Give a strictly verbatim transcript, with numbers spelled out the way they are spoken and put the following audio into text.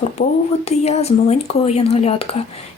Розфарбовувати я з маленького янголятка.